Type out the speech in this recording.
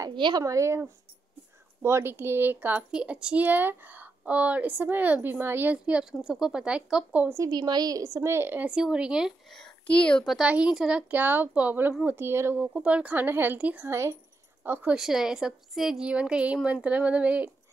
ये हमारे बॉडी के लिए काफ़ी अच्छी है। और इस समय बीमारियाँ भी आप सबको पता है कब कौन सी बीमारी इस समय ऐसी हो रही हैं कि पता ही नहीं चला क्या प्रॉब्लम होती है लोगों को। पर खाना हेल्दी खाएं और खुश रहें, सबसे जीवन का यही मंत्र है। मतलब मेरे।